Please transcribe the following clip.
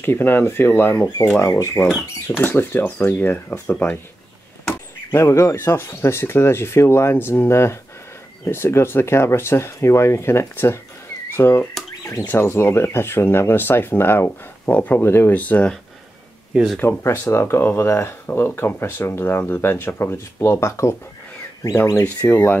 Keep an eye on the fuel line, we'll pull that out as well. So just lift it off the bike. There we go, it's off. Basically there's your fuel lines and bits that go to the carburettor, your wiring connector. So you can tell there's a little bit of petrol in there. I'm going to siphon that out. What I'll probably do is use a compressor that I've got over there, a little compressor under the bench. I'll probably just blow back up and down these fuel lines.